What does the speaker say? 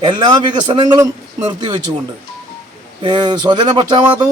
എല്ലാ വികസനങ്ങളും നിർത്തിവെച്ചുകൊണ്ട് സ്വജനപക്ഷപാതവും.